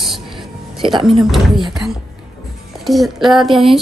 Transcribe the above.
Saya tak minum dulu ya kan. Tadi latihannya.